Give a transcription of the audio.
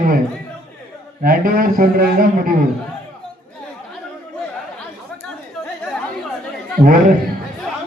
நடுவர் சொல்றதுதான் முடிவு. ஒரு.